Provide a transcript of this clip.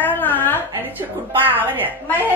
น่ารัก อันนี้ชุดคุณป้าวะเนี่ย ไม่ให้